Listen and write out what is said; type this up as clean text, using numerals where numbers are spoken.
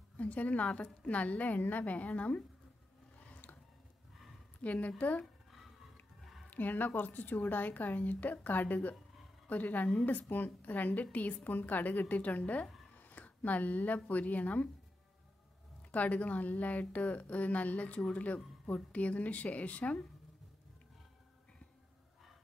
എന്നുവെച്ചാൽ നല്ല എണ്ണ വേണം. എന്നിട്ട് എണ്ണ കുറച്ച് ചൂടായി കഴിഞ്ഞിട്ട് കടുക് ഒരു 2 ടീസ്പൂൺ കടുക് ഇട്ടിട്ടുണ്ട്. നല്ല പൊരിയണം. കടുക് നല്ലതായിട്ട് നല്ല ചൂടിൽ പൊട്ടിയതിന് ശേഷം.